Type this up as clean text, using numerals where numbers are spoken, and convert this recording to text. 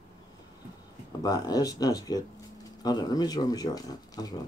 About that's good. Hold on, let me just rummage right now. That's right.